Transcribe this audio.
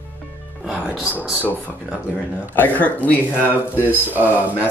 Oh, I just look so fucking ugly right now. I currently have this